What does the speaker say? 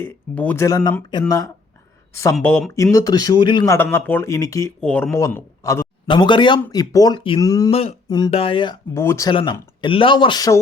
ഭൂചലനം എന്ന സംഭവം ഇന്ന് തൃശ്ശൂരിൽ നടന്നപ്പോൾ എനിക്ക് ഓർമ്മ വന്നു. അത് നമുക്കറിയാം, ഇപ്പോൾ ഇന്ന് ഉണ്ടായ ഭൂചലനം എല്ലാ വർഷവും.